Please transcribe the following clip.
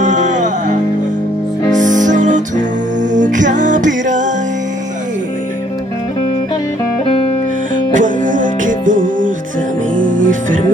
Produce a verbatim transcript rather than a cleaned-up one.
Solo tu capirai. Qualche volta mi fermo.